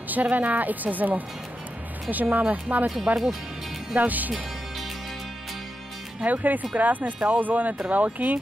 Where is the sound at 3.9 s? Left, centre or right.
Right.